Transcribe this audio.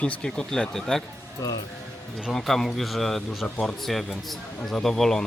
Fińskie kotlety, tak? Tak. Żonka mówi, że duże porcje, więc zadowolona.